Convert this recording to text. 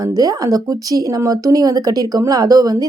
வந்து அந்த குச்சி நம்ம துணி வந்து கட்டியிருக்கோம்ல, அதை வந்து.